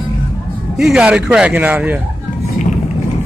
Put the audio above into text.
He got it cracking out here.